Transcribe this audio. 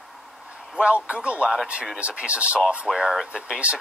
Well, Google Latitude is a piece of software that basically